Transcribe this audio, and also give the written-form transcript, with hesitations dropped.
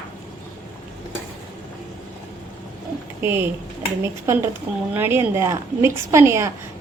Okay, அது mix பண்ணுறதுக்கு முன்னாடி அந்த மிக்ஸ் பண்ணி.